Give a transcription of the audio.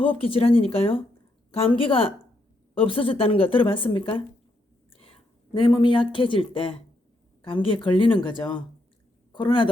호흡기 질환이니까요. 감기가 없어졌다는 거 들어봤습니까? 내 몸이 약해질 때 감기에 걸리는 거죠. 코로나도.